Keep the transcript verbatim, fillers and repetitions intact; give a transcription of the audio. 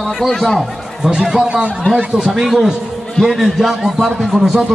La cosa, nos informan nuestros amigos quienes ya comparten con nosotros.